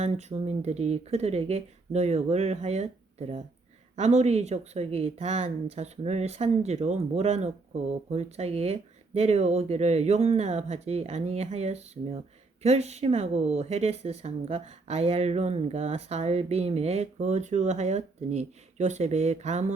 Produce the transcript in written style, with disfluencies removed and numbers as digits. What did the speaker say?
주민들이 그들에게 노역을 하였더라. 아모리 족속이 단 자손을 산지로 몰아놓고 골짜기에 내려오기를 용납하지 아니하였으며 결심하고 헤레스산과 아얄론과 사알빔에 거주하였더니 요셉의 가문.